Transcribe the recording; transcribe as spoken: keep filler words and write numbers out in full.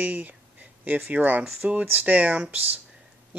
If you're on food stamps,